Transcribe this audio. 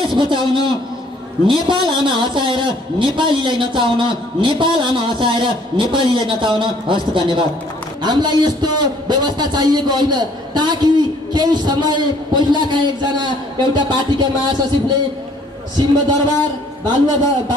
बचाउन नेपाल आमा हँसाएर नेपालीलाई नचाउन, नेपाल आमा हँसाएर नेपालीलाई नचाउन। हस्त धन्यवाद। हामीलाई यस्तो व्यवस्था चाहिएको होइन, ताकि केही समय पहिलाका एकजना एउटा पार्टीका महासचिवले सिंहदरबार बालुवा।